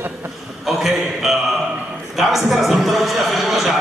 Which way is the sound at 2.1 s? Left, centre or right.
Centre.